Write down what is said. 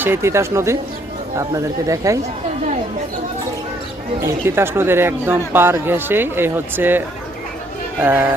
সেই তিতাস নদী আপনাদেরকে দেখাই। এই তিতাস নদীর একদম পার ঘেঁষেই এই হচ্ছে।